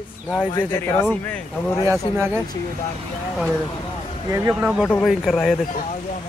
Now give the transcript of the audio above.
Guys ये check कराओ, हम रियासी में आ गए। और ये भी अपना मोटो ब्लॉगिंग कर रहा है, देखो।